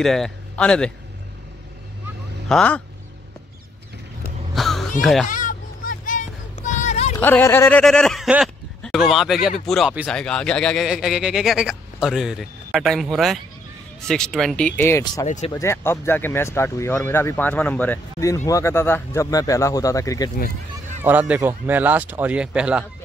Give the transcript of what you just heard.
रहे आने दे। हाँ गया। अरे अरे अरे अरे अरे अरे देखो वहां पे गया, अभी पूरा वापिस आएगा। आ गया, आ गया, आ गया, आ गया, आ गया, आ गया। अरे अरे क्या टाइम हो रहा है? 6:28, 6:30 बजे अब जाके मैच स्टार्ट हुई है और मेरा अभी 5वां नंबर है। दिन हुआ करता था जब मैं पहला होता था क्रिकेट में, और अब देखो मैं लास्ट और ये पहला।